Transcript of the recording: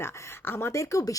না, আমাদেরকেও।